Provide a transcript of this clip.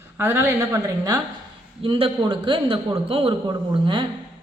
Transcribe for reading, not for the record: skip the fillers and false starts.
அதனால் என்ன பண்ணுறீங்கன்னா இந்த கோடுக்கு இந்த கோடுக்கும் ஒரு கோடு போடுங்க.